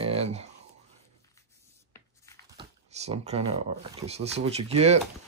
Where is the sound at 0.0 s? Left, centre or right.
Centre.